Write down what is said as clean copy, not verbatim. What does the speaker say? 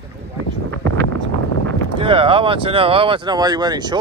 Yeah, I want to know why you're wearing shorts.